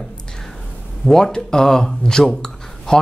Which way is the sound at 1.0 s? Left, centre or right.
Centre.